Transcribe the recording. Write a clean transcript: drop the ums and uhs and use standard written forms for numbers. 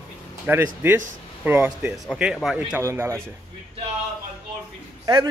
That is this plus this, okay? About 8,000 dalasi. With tap and all fittings.